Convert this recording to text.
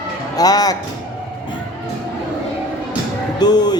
1, 2।